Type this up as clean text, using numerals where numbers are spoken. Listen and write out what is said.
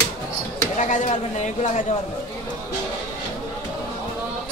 এটা খাইতে পারবেন না, এগুলা খাইতে পারবেন।